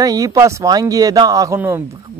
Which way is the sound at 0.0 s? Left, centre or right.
Right.